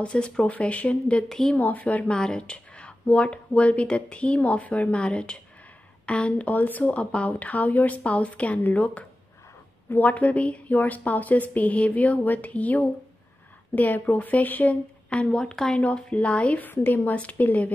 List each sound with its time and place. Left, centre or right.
0.0 s a woman's voice: centre
1.6 s a woman's voice: left